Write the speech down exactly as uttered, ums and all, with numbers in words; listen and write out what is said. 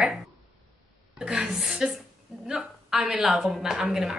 Because just, no, I'm in love. I'm gonna marry.